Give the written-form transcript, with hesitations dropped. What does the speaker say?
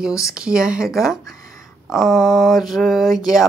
Use किया हैगा। और ये।